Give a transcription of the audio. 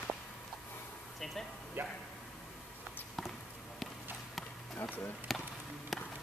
Same thing? Yeah. That's it.